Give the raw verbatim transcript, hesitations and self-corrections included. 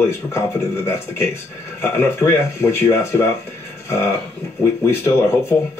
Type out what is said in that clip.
East. We're confident that that's the case. Uh, North Korea, which you asked about, uh, we, we still are hopeful.